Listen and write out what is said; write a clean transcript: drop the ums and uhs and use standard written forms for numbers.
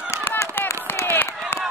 Hyvä Tepsi!